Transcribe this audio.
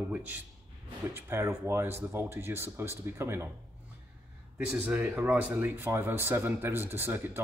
Which pair of wires the voltage is supposed to be coming on. This is a Horizon Elite 507. There isn't a circuit